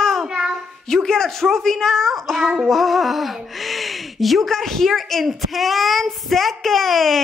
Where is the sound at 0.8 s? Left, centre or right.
Centre.